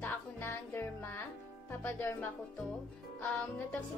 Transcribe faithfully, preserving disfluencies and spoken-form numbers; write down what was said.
Ako ng derma. Papaderma ko to. Um, natalsik.